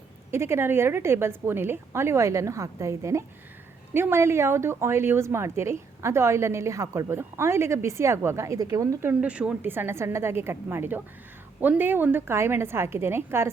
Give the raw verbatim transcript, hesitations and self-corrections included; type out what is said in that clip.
ಇದಕ್ಕೆ ನಾನು ಎರಡು ಟೇಬಲ್ ಸ್ಪೂನ್ ಇಲ್ಲಿ ಆಲಿವ್ ಆಯಿಲನ್ನು ಹಾಕ್ತಾ ಇದ್ದೇನೆ. ನೀವು ಮನೇಲಿ ಯಾವುದು ಆಯಿಲ್ ಯೂಸ್ ಮಾಡ್ತೀರಿ ಅದು ಆಯಿಲನ್ನು ಇಲ್ಲಿ ಹಾಕ್ಕೊಳ್ಬೋದು. ಆಯಿಲ್ ಈಗ ಬಿಸಿ ಆಗುವಾಗ ಇದಕ್ಕೆ ಒಂದು ತುಂಡು ಶುಂಠಿ ಸಣ್ಣ ಸಣ್ಣದಾಗಿ ಕಟ್ ಮಾಡಿದ್ದು, ಒಂದೇ ಒಂದು ಕಾಯಿ ಮೆಣಸು ಹಾಕಿದ್ದೇನೆ. ಖಾರ.